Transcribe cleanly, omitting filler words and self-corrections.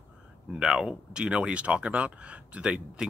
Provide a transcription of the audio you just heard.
No. Do you know what he's talking about? Do they think